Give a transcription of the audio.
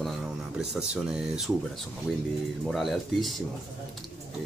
Una prestazione super, insomma, quindi il morale è altissimo.